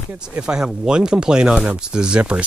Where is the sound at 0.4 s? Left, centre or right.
Centre.